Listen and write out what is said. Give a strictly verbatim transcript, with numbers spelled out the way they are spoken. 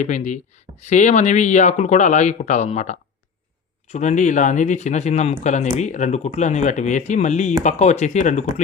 అయిపోయింది. సేమ్ అనేవి ఈ ఆకులు కూడా అలాగే కుట్టాలన్నమాట. చూడండి, ఇలా అనేది చిన్న చిన్న ముక్కలు అనేవి రెండు కుట్లు అనేవి అటు వేసి మళ్ళీ ఈ పక్క వచ్చేసి రెండు కుట్లు.